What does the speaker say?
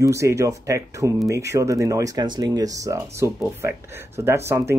Usage of tech to make sure that the noise cancelling is so perfect. So that's something.